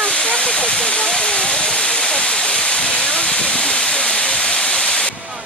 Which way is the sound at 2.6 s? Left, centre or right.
Left.